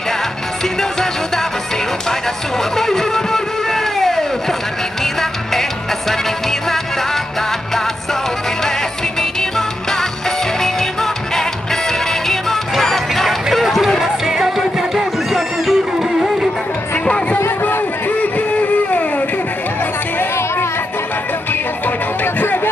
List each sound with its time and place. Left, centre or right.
2.7 s music: centre
9.2 s music: centre
17.0 s music: left
18.0 s music: left
21.8 s music: left